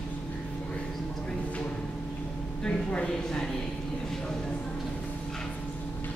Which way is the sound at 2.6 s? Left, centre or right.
Centre.